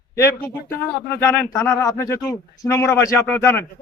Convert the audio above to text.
এই পুকুরটা আপনারা জানেন, থানার আপনি যেহেতু সোনামুড়াবাসী আপনারা জানেন।